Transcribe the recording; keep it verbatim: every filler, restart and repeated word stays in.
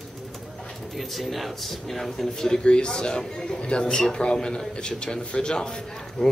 You can see now it's, you know, within a few degrees, so it doesn't see a problem and it should turn the fridge off.